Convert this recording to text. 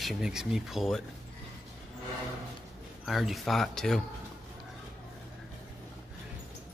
She makes me pull it. I heard you fought too.